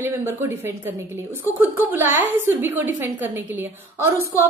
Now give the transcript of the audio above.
Member को defend करने के लिए, उसको खुद को बुलाया है सुरभि को डिफेंड करने के लिए, और उसको।